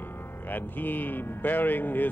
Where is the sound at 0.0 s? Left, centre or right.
Left.